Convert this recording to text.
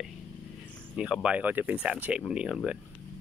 นี่ครับใบเขาจะเป็นสามแฉกแบบนี้ครับเพื่อน